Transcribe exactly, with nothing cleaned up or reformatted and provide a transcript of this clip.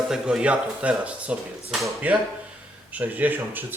Dlatego ja to teraz sobie zrobię. sześćdziesiąt trzy.